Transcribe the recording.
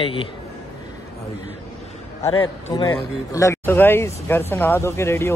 आएगी। अरे तुम्हें लग तो गाइस घर से नहा धो के रेडी हो।